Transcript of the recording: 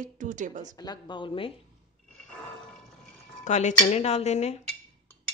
2 table. अलग bowl में काले चने डाल देने।